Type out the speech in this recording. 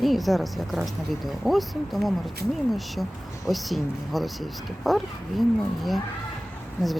І зараз якраз на відео осінь, тому ми розуміємо, що осінній Голосіївський парк, він є.